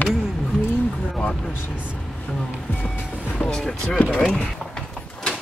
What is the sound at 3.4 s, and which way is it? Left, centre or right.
Vehicle, centre.